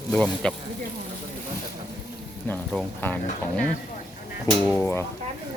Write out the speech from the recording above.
ร่วมกับ โรงทานของ ครัว